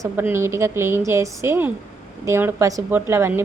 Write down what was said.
శుభ్రం నీట్గా క్లీన్ చేసి దేవుడికి పసుపు బొట్లు అవన్నీ.